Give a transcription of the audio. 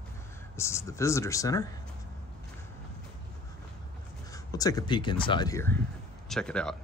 This is the visitor center. We'll take a peek inside here. Check it out.